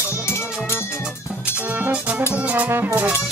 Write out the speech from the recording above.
(no speech)